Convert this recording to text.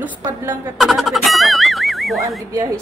Luspad lang kay pila na ba kuan gibiyahe.